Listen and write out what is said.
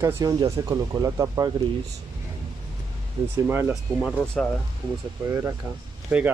Ocasión ya se colocó la tapa gris encima de la espuma rosada, como se puede ver acá, pegada.